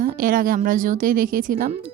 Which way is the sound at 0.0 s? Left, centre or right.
Right.